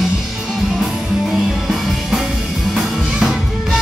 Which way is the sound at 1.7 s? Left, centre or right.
Centre.